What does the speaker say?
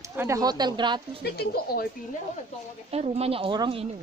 Ada hotel gratis. Rumahnya orang ini.